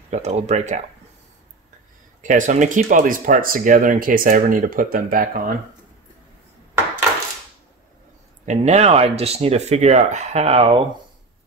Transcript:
Got the old brake out. Okay, so I'm going to keep all these parts together in case I ever need to put them back on. And now I just need to figure out how